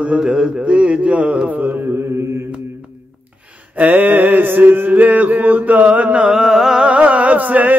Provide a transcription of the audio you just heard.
हज़रत जाफर। ऐ सिर्रे खुदा नफ्से।